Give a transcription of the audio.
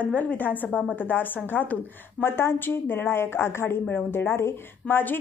पनवेल विधानसभा मतदारसंघातून मतांची निर्णायक आघाडी मिळवून देणारे माजी.